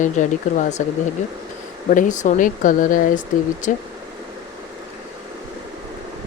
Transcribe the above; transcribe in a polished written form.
ریڈی کروا سکدے ہیگے۔ بڑے ہی سوہنے کلر ہے اس دے وچ۔